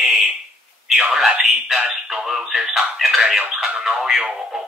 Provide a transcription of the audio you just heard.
Digamos, las citas y todo, ¿ustedes están en realidad buscando novio o